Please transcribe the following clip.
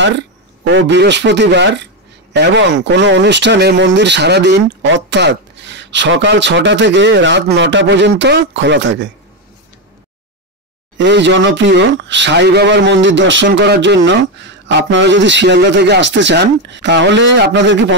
ও বৃহস্পতিবার এবং কোনো অনুষ্ঠানে মন্দির সারাদিন অর্থাৎ সকাল 6টা থেকে রাত 9টা পর্যন্ত খোলা থাকে। এই জনপ্রিয় সাই বাবার মন্দির দর্শন করার জন্য আপনারা যদি শিয়ালদা থেকে আসতে চান তাহলে আপনাদেরকে।